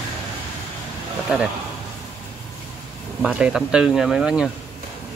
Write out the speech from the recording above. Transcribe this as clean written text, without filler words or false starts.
Rất là đẹp. 3T84 nha mấy bác nha.